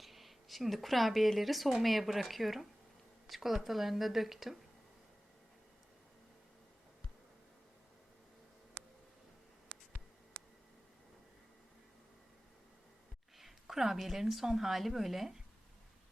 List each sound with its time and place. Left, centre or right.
0.0 s a woman's voice: centre
13.4 s a woman's voice: centre